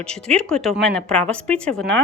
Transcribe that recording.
Четвіркою, то в мене права спиця, вона